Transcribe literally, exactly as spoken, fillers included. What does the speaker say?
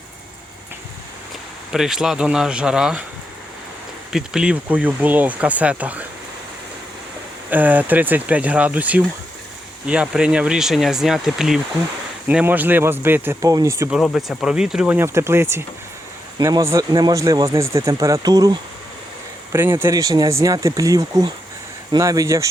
Прийшла до нас жара. Під плівкою було в касетах е, тридцять п'ять градусів. Я прийняв рішення зняти плівку. Неможливо збити, повністю робиться провітрювання в теплиці. Немоз- Неможливо знизити температуру. Прийняти рішення зняти плівку. Навіть якщо